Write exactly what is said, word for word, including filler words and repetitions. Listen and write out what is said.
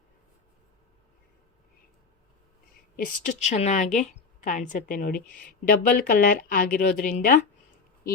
ಎಷ್ಟು ಚೆನ್ನಾಗಿ ಕಾಣಿಸುತ್ತೆ ನೋಡಿ. ಡಬಲ್ ಕಲರ್ ಆಗಿರೋದ್ರಿಂದ.